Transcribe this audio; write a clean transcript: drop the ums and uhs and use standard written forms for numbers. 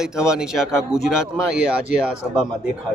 થવાની છે આખા ગુજરાતમાં, એ આજે આ સભામાં દેખાય.